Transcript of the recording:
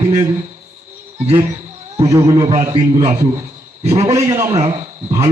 দিনের যে পুজোগুলো বা দিনগুলো আসুক, সকলেই যেন আমরা ভালো।